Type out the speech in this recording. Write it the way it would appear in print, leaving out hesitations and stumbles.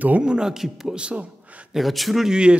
너무나 기뻐서 내가 주를 위해.